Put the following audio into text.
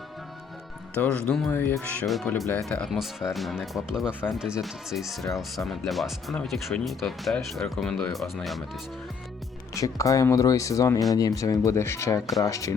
Тож, думаю, якщо ви полюбляєте атмосферне, неквапливе фентезі, то цей серіал саме для вас. А навіть якщо ні, то теж рекомендую ознайомитись. Чекаємо другий сезон і надіємося, він буде ще кращий.